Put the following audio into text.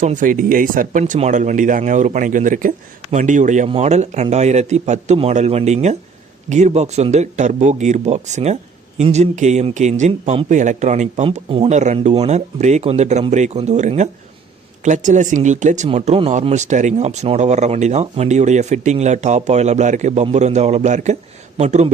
15 DI Sarpanch model வண்டி தாங்க விற்பனைக்கு வந்திருக்கு. வண்டியுடைய மாடல் 2010 மாடல் வண்டிங்க. கீர் பாக்ஸ் வந்து டர்போ கீர் பாக்ஸுங்க. Engine KMK engine, pump electronic pump, owner ரெண்டு ஓனர். பிரேக் வந்து ட்ரம் பிரேக் வந்து வருங்க. கிளச்சில் சிங்கிள் கிளச் மற்றும் நார்மல் ஸ்டேரிங் ஆப்ஷனோட வர்ற வண்டி தான். வண்டியுடைய ஃபிட்டிங்கில் டாப் அவைலபிளாக இருக்குது, பம்பர் வந்து அவைலபிளாக இருக்குது மற்றும்.